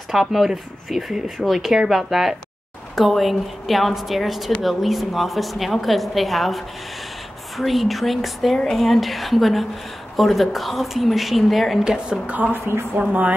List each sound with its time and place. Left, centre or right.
0.1 s a woman's voice: centre
11.8 s a woman's voice: centre
12.7 s a woman's voice: right